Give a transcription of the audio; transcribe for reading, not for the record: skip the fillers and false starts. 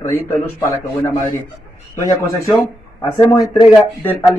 Rayito de Luz para la Buena Madre. Doña Concepción, hacemos entrega del